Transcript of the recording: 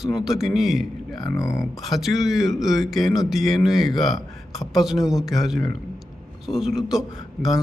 その時に爬虫類系の DNA が活発に動き始める。そうするとがん。